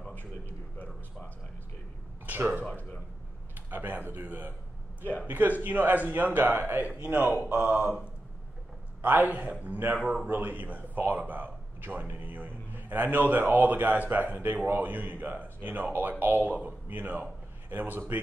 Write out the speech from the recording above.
I'm sure they'd give you a better response than I just gave you. Sure. Talk to them. I may have to do that. Yeah. Because, you know, as a young guy, I have never really even thought about joining the union. And I know that all the guys back in the day were all union guys, you know, like all of them, you know, and it was a big